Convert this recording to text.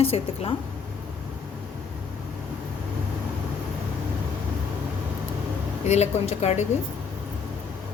சேர்த்துக்கலாம். இதில் கொஞ்சம் கடுகு.